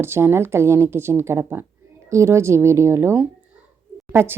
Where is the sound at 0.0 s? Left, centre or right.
Right.